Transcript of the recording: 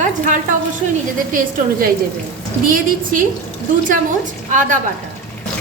ঝালটা অবশ্যই নিজেদের টেস্ট অনুযায়ী দেবে। দিয়ে দিচ্ছি 2 চামচ আদা বাটা।